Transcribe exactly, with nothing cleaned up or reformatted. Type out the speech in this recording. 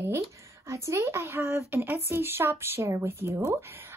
Uh, today I have an Etsy shop share with you.